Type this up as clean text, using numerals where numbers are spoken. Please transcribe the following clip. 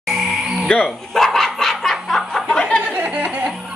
Go.